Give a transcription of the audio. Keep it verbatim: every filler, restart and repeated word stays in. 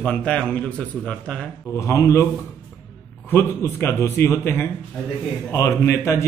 बनता है, हम ही लोग से सुधरता है, तो हम लोग खुद उसका दोषी होते हैं। और नेताजी।